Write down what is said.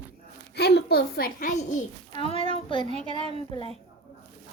ให้มาเปิดแฟลชให้อีก เอาไม่ต้องเปิดให้ก็ได้ไม่เป็นไร